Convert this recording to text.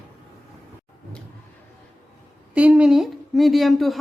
3 minute medium to